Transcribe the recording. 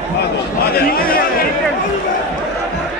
Hadi oğlum, hadi. İndir yere, indir.